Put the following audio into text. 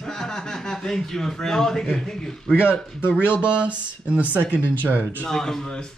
Thank you, my friend. No, thank you, thank you. We got the real boss and the second in charge. The second best.